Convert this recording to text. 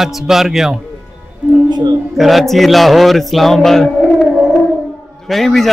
5 बार गया हूँ। कराची, लाहौर, इस्लामाबाद, कहीं भी।